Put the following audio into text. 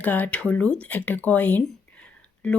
কাঠ হলুদ, একটা কয়েন।